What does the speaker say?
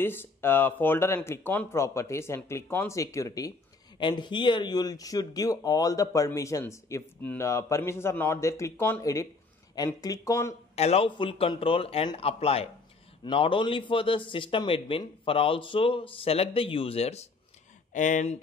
This folder and click on properties and click on security, and here you should give all the permissions. If permissions are not there, click on edit and click on allow full control and apply. Not only for the system admin, for also select the users and